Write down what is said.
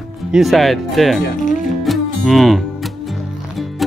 Inside there. Yeah.